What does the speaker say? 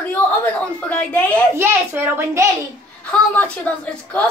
You open on Fridays? Yes, we're open daily. How much does it cost?